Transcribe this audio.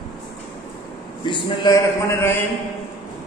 বিসমিল্লাহির রহমানির রহিম।